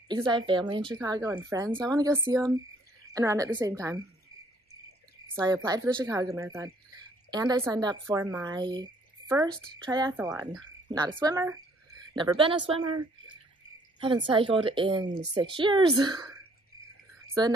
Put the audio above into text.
Because I have family in Chicago and friends, I want to go see them and run at the same time. So I applied for the Chicago Marathon and I signed up for my first triathlon. Not a swimmer, never been a swimmer, haven't cycled in 6 years. So the